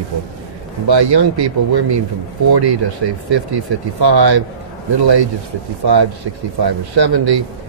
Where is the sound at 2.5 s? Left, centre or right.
Right.